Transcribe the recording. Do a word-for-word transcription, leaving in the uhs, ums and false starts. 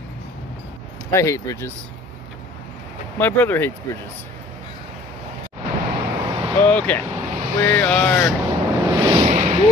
I hate bridges. My brother hates bridges. Okay, we are.